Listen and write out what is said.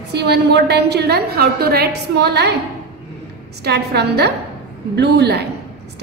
See one more time children, how to write small I. Start from the blue line.